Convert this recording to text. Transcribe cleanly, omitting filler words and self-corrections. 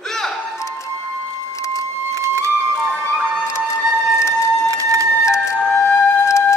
(no speech)